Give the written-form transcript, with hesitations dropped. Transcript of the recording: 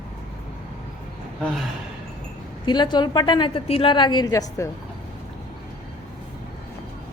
तिला चोलपाटा नाही तर तिला राग येईल जास्त.